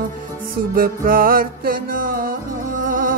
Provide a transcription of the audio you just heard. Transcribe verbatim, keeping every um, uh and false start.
සුබ ප්‍රාර්ථනා.